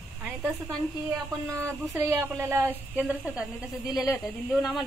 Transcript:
आणि तसंच आणखी आपण दुसरेही आपल्याला केंद्र सरकारने तसं दिलेले होते, दिल्लीहून आम्हाला.